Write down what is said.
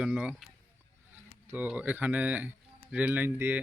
জন্য। তো এখানে রেল লাইন দিয়ে।